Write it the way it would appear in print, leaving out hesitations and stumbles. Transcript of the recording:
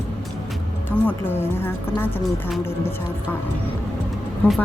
ทั้งหมดเลยนะคะ ก็น่าจะมีทางเดินไปชายฝั่ง เพราะ